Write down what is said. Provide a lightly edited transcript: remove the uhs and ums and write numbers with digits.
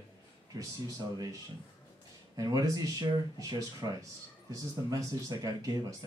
To receive salvation. And what does he share? He shares Christ. This is the message that God gave us.